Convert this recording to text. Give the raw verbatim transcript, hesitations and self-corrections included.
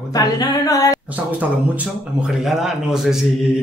Vale, no, no, no, dale. Nos ha gustado mucho La Mujer Helada, no sé si...